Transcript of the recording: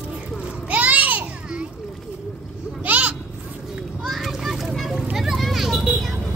Mẹ ơi! Mẹ!